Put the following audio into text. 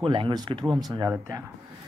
Language के through हम समझा देते हैं।